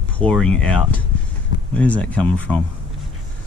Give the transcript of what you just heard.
Pouring out. Where's that coming from?